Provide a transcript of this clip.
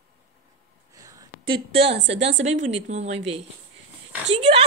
Tu dança, dança bem bonito, mamãe vê. Que graça!